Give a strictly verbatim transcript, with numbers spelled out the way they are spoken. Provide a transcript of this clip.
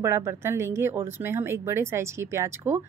बड़ा बर्तन लेंगे और उसमें हम एक बड़े साइज की प्याज को।